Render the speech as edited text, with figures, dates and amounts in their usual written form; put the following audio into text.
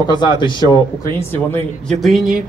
Показати, що українці, вони єдині.